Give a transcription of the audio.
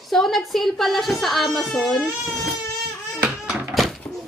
So, nag-sale pala siya sa Amazon.